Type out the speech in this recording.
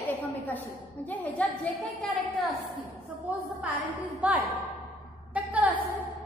एकमेकाशी. म्हणजे ह्याच्यात जे काही कॅरेक्टर असतील, suppose the parent is bald, टक्कल असेल.